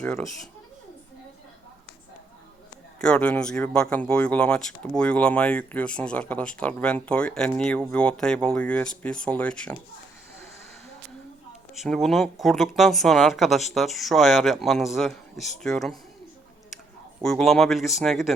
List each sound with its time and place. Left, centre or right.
0.0 s speech: centre
3.0 s speech: centre
11.7 s speech: centre
17.2 s speech: centre